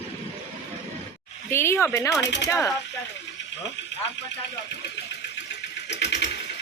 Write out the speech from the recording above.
দেরি হবে না অনেকটা?